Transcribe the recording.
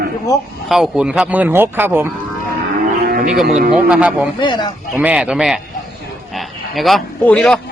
16 เข้าขุนครับ16,000ครับผม ตัวนี้ก็16,000นะครับผม แม่นะ ตัวแม่ตัวแม่ เนี่ยก็ปู้นี่เหรอ